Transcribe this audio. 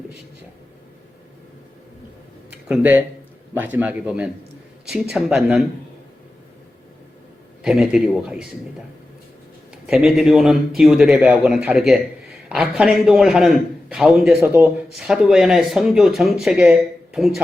것이죠. 그런데 마지막에 보면 칭찬받는 데메드리오가 있습니다. 데메드리오는 디오드레베하고는 다르게 악한 행동을 하는 가운데서도 사도행전의 선교 정책에 동참.